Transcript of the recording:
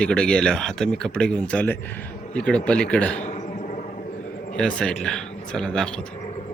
तिकडे गेल्यावर. आता मी कपडे घेऊन चालू आहे इकडं पलीकडं ह्या साईडला. चला दाखवतो.